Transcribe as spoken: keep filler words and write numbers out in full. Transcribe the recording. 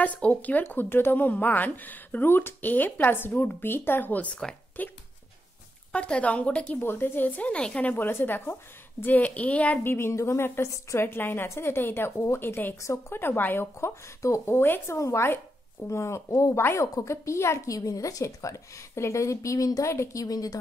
O Q এর ক্ষুদ্রতম মান root a plus root b তার হোল স্কোয়ার। ঠিক, অর্থাৎ অঙ্কটা কি বলতে চেয়েছে না, এখানে বলেছে দেখো যে এ আর বি বিন্দুগামী একটা স্ট্রেট লাইন আছে, যেটা এটা ও, এটা এক্স অক্ষ, এটা ওয়াই অক্ষ। তো ও এক্স এবং ওয়াই ও ওয়াই অক্ষকে P R Q বিন্দুতে ছেদ করে। তাহলে এটা যদি পি বিন্দু হয়, এটা কিউ বিন্দুতে।